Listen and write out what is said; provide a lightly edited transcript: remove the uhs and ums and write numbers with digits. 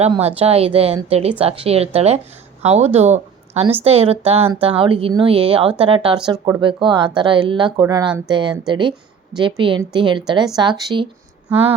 ಮಜಾ ಇದೆ ಅಂತೇಳಿ ಸಾಕ್ಷಿ ಹೇಳ್ತಾಳೆ. ಹೌದು, ಅನ್ನಿಸ್ತೇ ಇರುತ್ತಾ ಅಂತ, ಅವಳಿಗೆ ಇನ್ನೂ ಯಾವ ಥರ ಟಾರ್ಚರ್ ಕೊಡಬೇಕೋ ಆ ಥರ ಎಲ್ಲ ಕೊಡೋಣ ಅಂತೆ ಅಂತೇಳಿ JP ಹೆಂಡ್ತಿ ಹೇಳ್ತಾಳೆ. ಸಾಕ್ಷಿ ಹಾಂ.